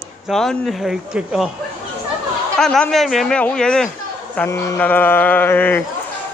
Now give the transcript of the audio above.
真係極啊！啊，睇咩咩咩好嘢先？真啦。